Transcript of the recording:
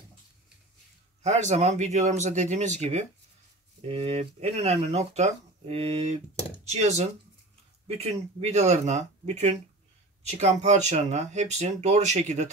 Her zaman videolarımızda dediğimiz gibi en önemli nokta cihazın bütün vidalarına, bütün çıkan parçalarına hepsinin doğru şekilde.